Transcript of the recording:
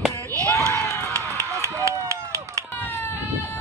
Yeah!